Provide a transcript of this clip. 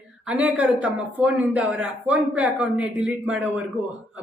ಅನೇಕರು ತಮ್ಮ ಫೋನ್ನಿಂದ ಅವರ ಫೋನ್ಪೇ ಅಕೌಂಟ್ನೇ ಡಿಲೀಟ್ ಮಾಡೋವರೆಗೂ.